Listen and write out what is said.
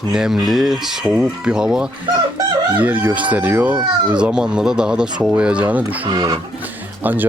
Nemli, soğuk bir hava yer gösteriyor. Bu zamanla da daha da soğuyacağını düşünüyorum. Ancak